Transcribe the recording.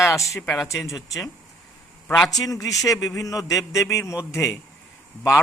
আসছি, প্যারা চেঞ্জ হচ্ছে। প্রাচীন গ্রীসে বিভিন্ন দেবদেবীর মধ্যে 12